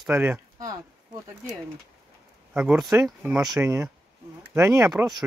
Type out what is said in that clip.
Столе. А, вот, а где они? Огурцы в машине. Ну. Да не, я просто.